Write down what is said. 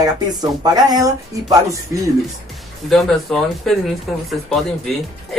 A pensão para ela e para os filhos. Então, pessoal, infelizmente, como vocês podem ver,